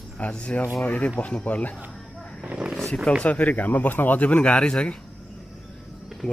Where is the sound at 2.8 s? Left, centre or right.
Centre.